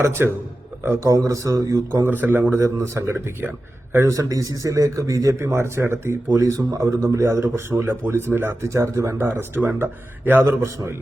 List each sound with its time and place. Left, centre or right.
0.0 s speech: right
0.9 s a man's voice: right
2.0 s speech: right
2.6 s a man's voice: right
4.1 s a man's voice: right
8.7 s a man's voice: right
9.6 s speech: right